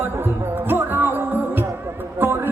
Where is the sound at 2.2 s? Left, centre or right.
Right.